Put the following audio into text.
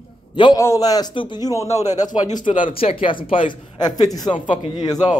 Your old ass stupid, you don't know that. That's why you still at a check cashing place at 50-something fucking years old.